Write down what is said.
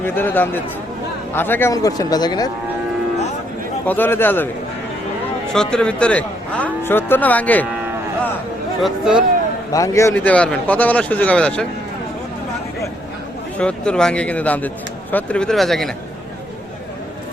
ভিতরে দাম দিচ্ছে। আশা কেমন করছেন বেচা কিনার? কত হলে দেওয়া যাবে? 70-এর ভিতরে? 70 না ভাঙ্গে? 70 ভাঙ্গেও নিতে পারবেন, কথা বলার সুযোগ হবে দর্শক। 70 ভাঙ্গে কিন্তু দাম দিচ্ছে, 70-এর ভিতরে বেচা কিনা।